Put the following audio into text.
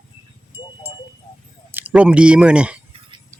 ลมดีมื้อนี้